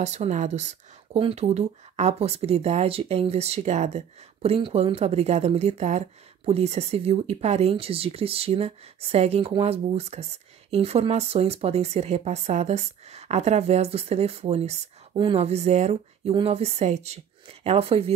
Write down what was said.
Relacionados. Contudo, a possibilidade é investigada. Por enquanto, a Brigada Militar, Polícia Civil e parentes de Cristina seguem com as buscas. Informações podem ser repassadas através dos telefones 190 e 197. Ela foi